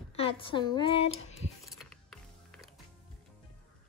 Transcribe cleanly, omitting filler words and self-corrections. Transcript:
Add some red.